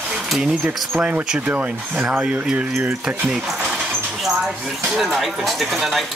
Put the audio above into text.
You need to explain what you're doing and how your technique. Using the knife and sticking the knife.